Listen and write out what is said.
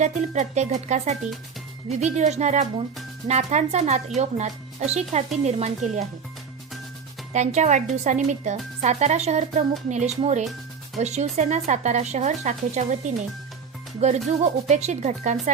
समाजातील प्रत्येक घटकासाठी विविध योजना राबवून नाथांचा नाथ योगनाथ अशी ख्याती निर्माण केली आहे. त्यांच्या वाढदिवसानिमित्त सातारा शहर प्रमुख निलेश मोरे व शिवसेना सातारा शहर शाखेच्या वतीने गरजू व उपेक्षित घटकांसाठी.